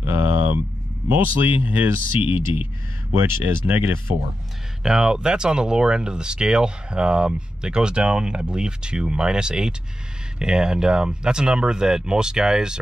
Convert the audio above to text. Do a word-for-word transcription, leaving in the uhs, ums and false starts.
Um, mostly his C E D, which is negative four. Now, that's on the lower end of the scale. Um, it goes down, I believe, to minus eight. And um, that's a number that most guys